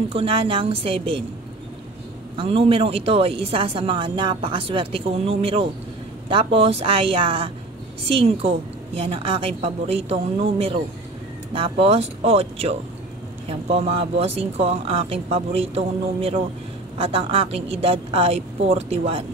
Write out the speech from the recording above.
Ko na ng 7. Ang numerong ito ay isa sa mga napakaswerte kong numero. Tapos ay 5. Yan ang aking paboritong numero. Tapos 8. Yan po mga bossing ko ang aking paboritong numero at ang aking edad ay 41.